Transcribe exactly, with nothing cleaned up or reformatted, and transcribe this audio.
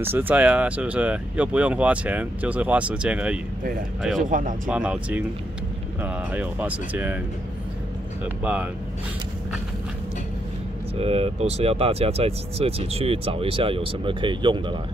实在啊，是不是？又不用花钱，就是花时间而已。对的，还有就是花脑筋。花脑筋，啊，还有花时间，很棒。这都是要大家在自己去找一下有什么可以用的啦。